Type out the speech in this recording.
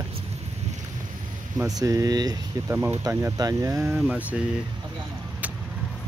Masih kita mau tanya-tanya, masih.